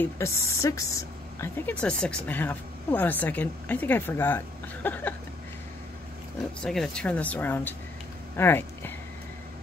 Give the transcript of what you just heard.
A 6, I think it's a 6.5. Hold on a second. I think I forgot. Oops, I gotta turn this around. All right.